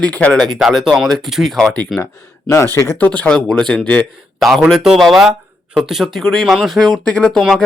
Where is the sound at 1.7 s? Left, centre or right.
Centre.